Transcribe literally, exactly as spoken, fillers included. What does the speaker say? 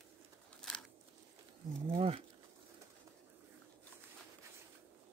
О.